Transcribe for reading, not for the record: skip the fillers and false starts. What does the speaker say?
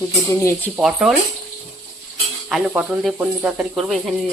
কেটে নিয়েছি পটল, আলু পটল দিয়ে পনির তরকারি করবো। এখানে।